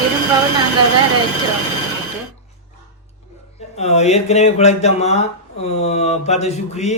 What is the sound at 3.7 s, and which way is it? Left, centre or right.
Speech, centre.